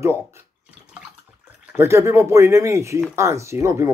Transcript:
Doc. Perché prima o poi i nemici, anzi, non prima.